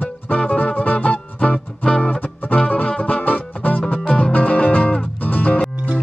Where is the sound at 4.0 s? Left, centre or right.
Left.